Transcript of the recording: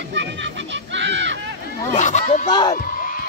Cepat.